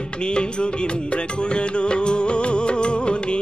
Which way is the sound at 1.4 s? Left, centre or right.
Left.